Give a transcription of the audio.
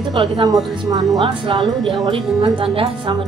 Itu kalau kita mau tulis manual selalu diawali dengan tanda sama.